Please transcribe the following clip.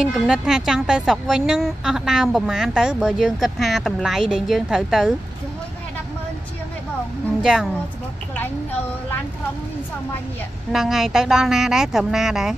មានគំនិតថាចង់ទៅស្រុកវិញហ្នឹងអស់ដើមប្រហែលទៅបើយើងគិតថាតម្លៃដែលយើងត្រូវទៅ ចំហុយប្រហែល100,000ជាងឯងបង។ អញ្ចឹង សម្រាប់កន្លែងឡានក្រុងនេះសមមិញនេះ ហ្នឹងហើយទៅដល់ណាដែរត្រឹមណាដែរ?